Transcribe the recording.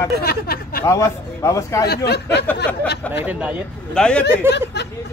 Bawas, bawas kain yun. Diet and diet. Diet eh.